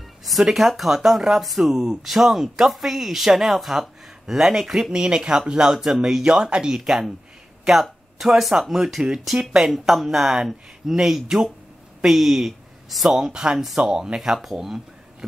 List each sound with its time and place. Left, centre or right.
0.2 s speech: centre
4.9 s speech: centre
8.2 s speech: centre
9.7 s speech: centre